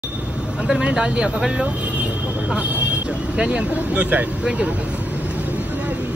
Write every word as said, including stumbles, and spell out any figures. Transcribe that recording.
Uncle मैंने डाल दिया, पकड़ लो। हाँ चलिए अंकल, दो चाय। Twenty rupees.